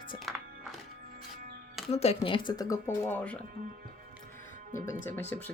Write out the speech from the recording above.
Chce. No to jak nie chcę, to go położę. No. Nie będziemy się.